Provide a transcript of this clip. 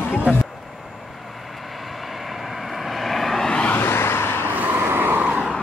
Kita.